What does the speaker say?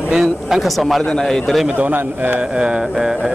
In dhanka Soomaalidana ay dareemi doonaan.